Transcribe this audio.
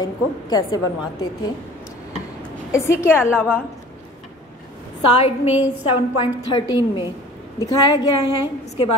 को कैसे बनवाते थे। इसी के अलावा साइड में 7.13 में दिखाया गया है, इसके बारे।